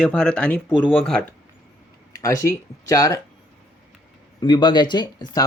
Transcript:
भारत आणि पूर्व घाट अशी चार विभागाचे.